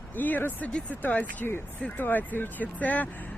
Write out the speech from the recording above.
І розсудіть ситуацію, чи це.